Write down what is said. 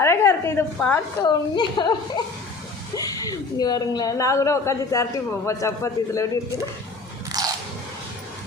அழகாக இருக்குது இதை பார்க்க உண்மையாக. இங்கே பாருங்களேன், நான் கூட உட்காந்து திரட்டி பார்ப்போம் சப்பாத்தி இதில் எப்படி இருக்குன்னு.